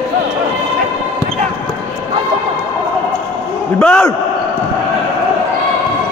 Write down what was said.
Rebound!